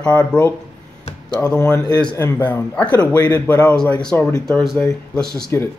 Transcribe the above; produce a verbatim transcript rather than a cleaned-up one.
Pod broke. The other one is inbound. I could have waited, but I was like, it's already Thursday. Let's just get it.